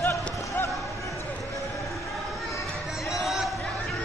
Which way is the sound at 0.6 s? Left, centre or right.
Left.